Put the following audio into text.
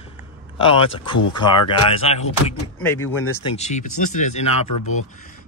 Oh, it's a cool car, guys. I hope we maybe win this thing cheap. It's listed as inoperable.